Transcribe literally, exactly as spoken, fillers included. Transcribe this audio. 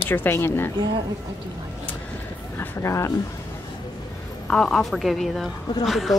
Your thing, isn't it? Yeah, I, I do like that. I forgot. I'll, I'll forgive you, though. Look at all the gold.